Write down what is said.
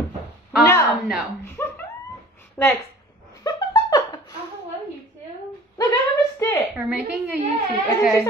No. No. Next. Oh, hello, YouTube. Look, I have a stick. We're making a YouTube. Okay.